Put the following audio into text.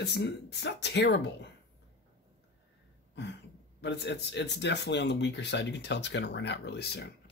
It's not terrible, but it's definitely on the weaker side. You can tell it's going to run out really soon.